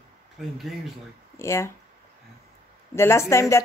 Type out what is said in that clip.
Playing games like. Yeah. The last time that